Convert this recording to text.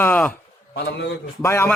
ভাই আমার।